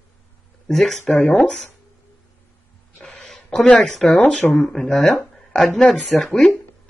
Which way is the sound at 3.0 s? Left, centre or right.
Centre.